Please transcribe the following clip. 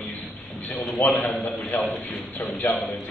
You say on the one hand that would help if you're throwing javelins.